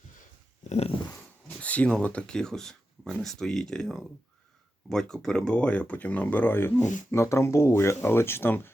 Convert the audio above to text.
Сіно таких ось в мене стоїть. Я його батько перебиває, потім набираю. Ну, натрамбовує, але чи там.